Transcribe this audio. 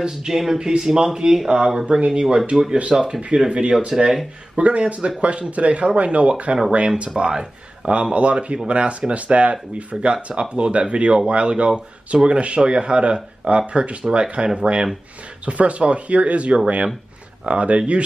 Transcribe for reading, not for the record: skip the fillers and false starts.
This is Jamin PCMonkey. We're bringing you a do-it-yourself computer video today. We're going to answer the question today, how do I know what kind of RAM to buy? A lot of people have been asking us that. We forgot to upload that video a while ago, so we're going to show you how to purchase the right kind of RAM. So first of all, here is your RAM. They're usually